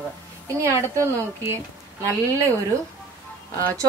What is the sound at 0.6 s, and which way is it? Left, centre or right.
A woman's voice, right.